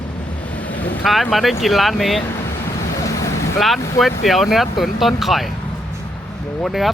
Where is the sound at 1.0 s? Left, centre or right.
Centre.